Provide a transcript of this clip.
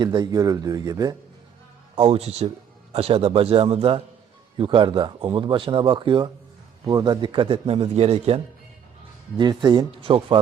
Şekilde görüldüğü gibi avuç içi aşağıda bacağımıza, yukarıda omuz başına bakıyor. Burada dikkat etmemiz gereken dirseğin çok fazla.